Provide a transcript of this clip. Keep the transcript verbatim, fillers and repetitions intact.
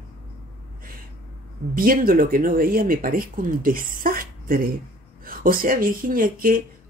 Viendo lo que no veía, me parezco un desastre. O sea, Virginia, que